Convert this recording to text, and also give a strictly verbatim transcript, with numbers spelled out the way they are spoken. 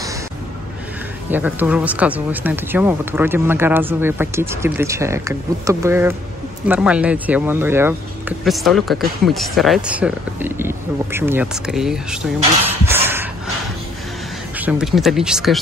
Я как-то уже высказывалась на эту тему. Вот вроде многоразовые пакетики для чая, как будто бы нормальная тема, но я как представлю, как их мыть, стирать, и, в общем, нет, скорее что-нибудь, что-нибудь металлическое.